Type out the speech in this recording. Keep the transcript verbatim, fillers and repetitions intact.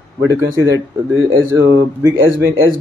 But you can see that as uh, big as as.